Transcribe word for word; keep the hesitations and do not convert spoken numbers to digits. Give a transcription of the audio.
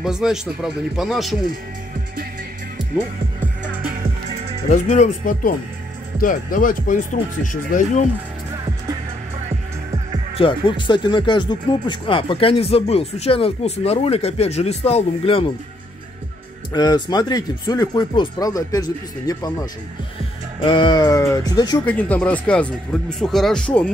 Обозначено, правда, не по-нашему. Ну, разберемся потом. Так, давайте по инструкции сейчас дойдем. Так, вот, кстати, на каждую кнопочку. А, пока не забыл. Случайно наткнулся на ролик, опять же, листал, думаю, гляну. Э, смотрите, все легко и просто. Правда, опять же написано не по-нашему. Э, чудачок один там рассказывает. Вроде бы все хорошо.